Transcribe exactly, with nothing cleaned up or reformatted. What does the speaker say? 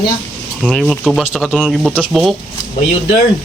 Niya. Ngayon ko basta katong ibutas buhok. Bayodern.